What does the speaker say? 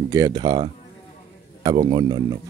গেধা এবং অন্যান্য।